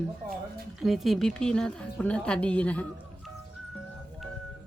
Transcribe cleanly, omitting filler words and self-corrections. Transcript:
อันนี้ทีมพี่ๆหน้าตาคนหน้าตาดีนะฮะ